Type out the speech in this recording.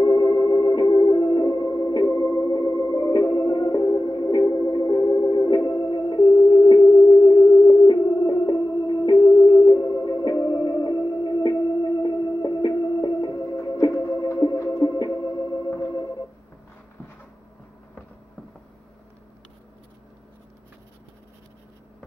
(no speech)